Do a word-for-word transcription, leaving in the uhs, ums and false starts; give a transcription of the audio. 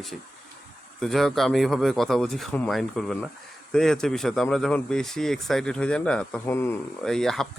তো যাই হোক, আমি এভাবে কথা বলছি, খুব মাইন্ড করবেন না। তো এই হচ্ছে বিষয়। তো আমরা যখন বেশি এক্সাইটেড হয়ে যাই না, তখন এই হাফ।